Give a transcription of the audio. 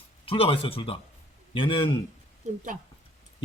둘 다 맛있어요, 둘 다. 얘는 좀 짜.